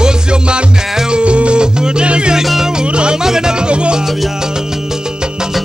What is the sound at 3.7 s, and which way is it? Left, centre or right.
Music, right.